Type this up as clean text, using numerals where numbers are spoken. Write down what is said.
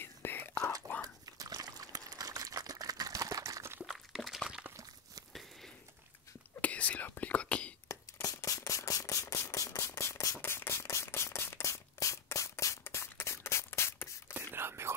De agua, que si lo aplico aquí tendrá mejor.